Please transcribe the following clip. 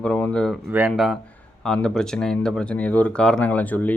அப்புறம் வந்து வேண்டாம், அந்த பிரச்சனை இந்த பிரச்சனை ஏதோ ஒரு காரணங்களை சொல்லி.